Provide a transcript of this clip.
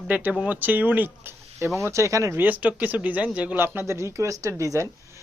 Update এবং হচ্ছে unique, এবং হচ্ছে এখানে রিস্টক কিছু ডিজাইন যেগুলো আপনাদের রিকোয়েস্টেড ডিজাইন।